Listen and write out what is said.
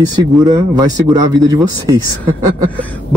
Vai segurar a vida de vocês.